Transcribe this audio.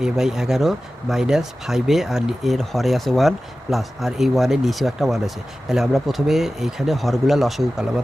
A by 11 minus 5 a, আর এর হরে আছে 1 plus, আর এই ওয়ানের নিচেও একটা 1 আছে। তাহলে আমরা প্রথমে এইখানে হরগুলা লসাগু করলাম।